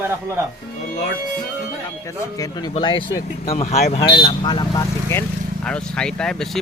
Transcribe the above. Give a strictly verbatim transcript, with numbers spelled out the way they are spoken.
চিকেনটো নিবলৈ আহিছোঁ, একদম হাৰ ভাৰ লাম্বা লাম্বা চিকেন আৰু চাৰিটাই বেছি।